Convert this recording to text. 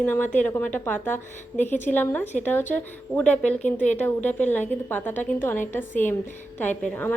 সিনেমাতে এরকম একটা পাতা দেখেছিলাম না, সেটা হচ্ছে উড অ্যাপেল, কিন্তু এটা উড অ্যাপেল নয়, কিন্তু পাতাটা কিন্তু অনেকটা সেম টাইপের। আমার।